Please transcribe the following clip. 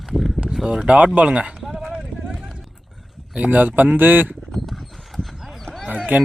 So ஒரு dot பாலுங்க. ஐந்தாவது பந்து அகேன்.